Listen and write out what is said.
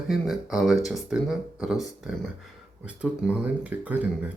Гине, але частина ростиме. Ось тут маленький корінець.